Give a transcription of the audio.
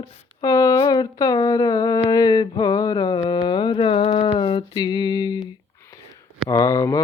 আর তারায় ভরা রাতি। আমার।